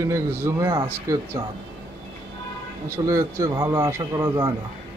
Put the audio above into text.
জুমে আজকের চাঁদ। আসলে এর চেয়ে ভালো আশা করা যায় না।